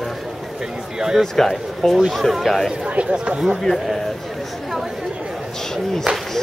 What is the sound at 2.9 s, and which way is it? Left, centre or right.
Speech, right.